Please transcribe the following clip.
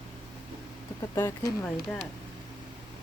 ตุ๊กตาเคลื่อนไหวได้